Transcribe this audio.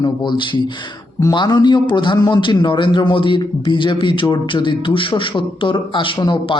বলছি। মাননীয় প্রধানমন্ত্রী নরেন্দ্র মোদীর বিজেপি জোট যদি 270 আসনও পায়।